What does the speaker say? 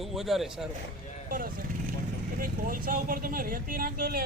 એવું વધારે સારું. હશે કે ભાઈ, કોલસા ઉપર તમે રેતી નાખો એટલે.